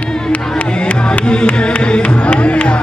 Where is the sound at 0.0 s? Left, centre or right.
Left.